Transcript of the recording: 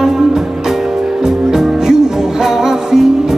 You know how I feel.